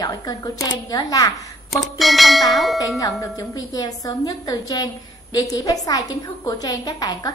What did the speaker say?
Dõi kênh của Trang, nhớ là bật chuông thông báo để nhận được những video sớm nhất từ Trang. Địa chỉ website chính thức của Trang các bạn có.